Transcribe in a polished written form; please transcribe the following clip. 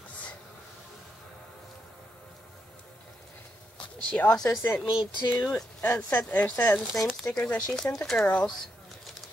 She also sent me two set of the same stickers that she sent the girls.